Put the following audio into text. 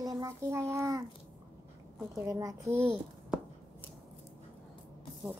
Dilem lagi sayang. Ini dilem lagi. Ini.